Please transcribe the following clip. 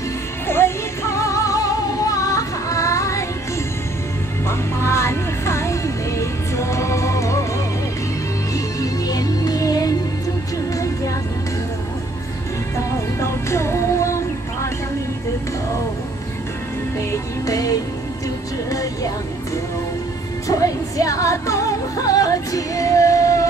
回头啊，海景，妈妈你还没走，一年年就这样过，一道道皱纹爬上你的头，一辈一辈就这样走，春夏冬和秋。